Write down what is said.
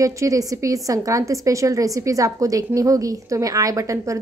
अच्छी recipes, Sankranti special recipes आपको देखनी होगी तो मैं आई बटन पर।